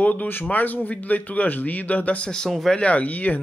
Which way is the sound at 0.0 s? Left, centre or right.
Left.